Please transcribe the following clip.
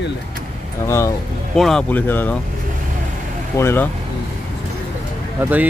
हांगा कोण आहा पुलीस येयला तो? कोण येयला आतां? ही.